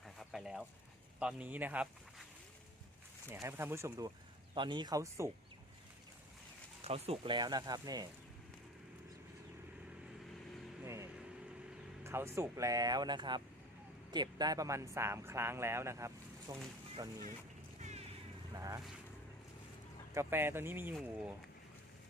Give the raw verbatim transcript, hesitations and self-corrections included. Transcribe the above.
นะครับไปแล้ว ตอนนี้นะครับ เนี่ยให้ท่านผู้ชมดู ตอนนี้เขาสุก เขาสุกแล้วนะครับนี่ นี่ เขาสุกแล้วนะครับ เก็บได้ประมาณ สาม ครั้งแล้วนะครับ ช่วงตอนนี้ นะ กาแฟตอนนี้มีอยู่